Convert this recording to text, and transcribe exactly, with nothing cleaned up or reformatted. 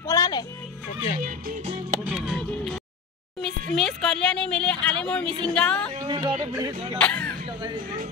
পলালে। মিছ মিছ কল্যাণী মিলি আলিমূৰ মিচিং গাঁও।